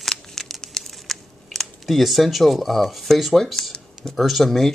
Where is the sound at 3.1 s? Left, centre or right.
Centre.